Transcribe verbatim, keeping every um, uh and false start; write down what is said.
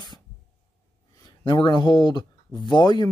Then we're gonna hold volume.